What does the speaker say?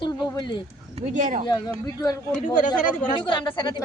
তুলবো বলে। Video. Video করে আমরা ছেড়ে দিব।